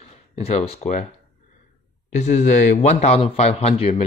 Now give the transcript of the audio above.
instead of a square. This is a 1500